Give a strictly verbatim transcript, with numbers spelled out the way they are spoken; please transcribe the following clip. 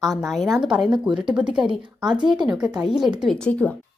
ആ നയനാന്ന് പറയുന്ന കുരുട്ടുബുദ്ധിക്കാരി അജയേട്ടനൊക്കെ കയ്യിലെടുത്ത് വെച്ചേക്കുവാ.